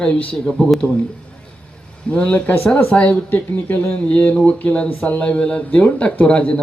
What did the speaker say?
काय विषय का बघतो म्हणले. मी म्हणलं कशाला साहेब टेक्निकल येन वकिलांना सल्ला वेला देऊन टाकतो राजीनामा.